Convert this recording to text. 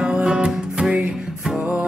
I'm free.